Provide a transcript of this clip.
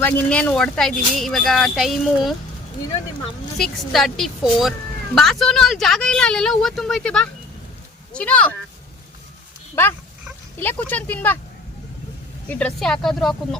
ಇವಾಗ ಇನ್ನೇನು ಓಡ್ತಾ ಇದೀವಿ. ಇವಾಗ ಟೈಮು 6:34. ಬಾ ಸೋನು, ಅಲ್ಲಿ ಜಾಗ ಇಲ್ಲ, ಅಲ್ಲೆಲ್ಲ ಹೂವು ತುಂಬೈತೆ. ಬಾ ಚಿನ್ನು, ಬಾ, ಇಲ್ಲೇ ಕುಚ್ಚನ್ ತಿನ್ ಬಾ. ಈ ಡ್ರೆಸ್ ಯಾಕಾದ್ರೂ ಹಾಕುದ್ನು.